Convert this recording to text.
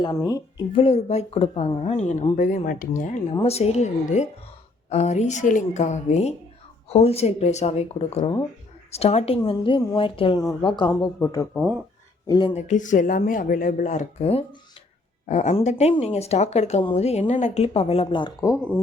எல்லாமே இவ்வளோ ரூபாய்க்கு கொடுப்பாங்கன்னா நீங்கள் நம்பவே மாட்டீங்க. நம்ம சைட்லேருந்து ரீசேலிங்காகவே ஹோல்சேல் ப்ரைஸாகவே கொடுக்குறோம். ஸ்டார்டிங் வந்து 3700 ரூபா காம்போ போட்டிருக்கோம். இல்லை, இந்த கிளிப்ஸ் எல்லாமே அவைலபிளாக இருக்குது. அந்த டைம் நீங்கள் ஸ்டாக் எடுக்கும் போது என்னென்ன கிளிப் அவைலபிளாக இருக்கோ.